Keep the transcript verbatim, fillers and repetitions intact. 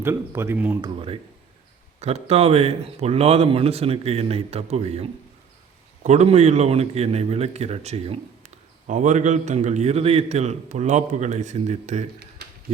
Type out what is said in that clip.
முதல் பதிமூன்று வரை. கர்த்தாவே, பொல்லாத மனுஷனுக்கு என்னை தப்புவியும், கொடுமையுள்ளவனுக்கு என்னை விலக்கி ரட்சியும். அவர்கள் தங்கள் இருதயத்தில் பொல்லாப்புகளை சிந்தித்து.